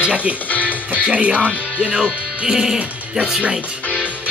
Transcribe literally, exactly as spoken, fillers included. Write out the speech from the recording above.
Jackie, to carry on, you know. That's right.